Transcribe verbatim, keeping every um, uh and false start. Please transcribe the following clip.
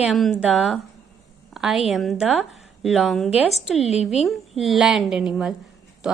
Am the I am the longest living land animal. तो।